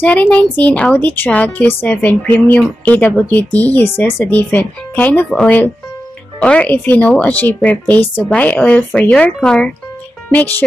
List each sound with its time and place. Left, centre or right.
0.0 s a woman's voice: centre
3.8 s speech: left
4.2 s a woman's voice: left
6.4 s a woman's voice: centre
10.3 s a woman's voice: left